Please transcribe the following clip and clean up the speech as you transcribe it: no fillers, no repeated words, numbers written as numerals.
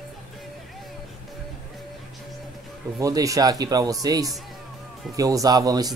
Eu vou deixar aqui para vocês o que eu usava antes.